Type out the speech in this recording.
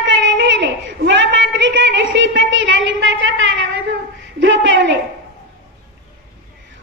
नेले व मांत्रिकाने श्रीपतीला लिंबाच्या पानावर झोपवले.